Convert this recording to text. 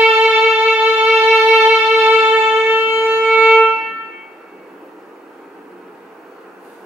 (no speech)